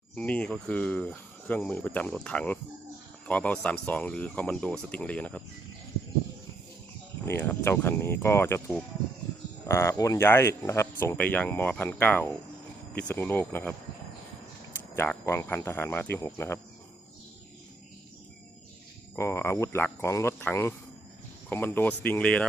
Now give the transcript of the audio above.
นี่ก็คือเครื่องมือประจำรถถัง ทอเบา32 หรือคอมมานโดสติงเลนะครับ นี่ครับเจ้าคันนี้ก็จะถูก โอนย้ายนะครับ ส่งไปยังม.1009พิษณุโลกนะครับ จากกองพันทหารมาที่ 6 นะครับ ก็อาวุธหลักของรถถัง คอมมานโดสติงเลนะ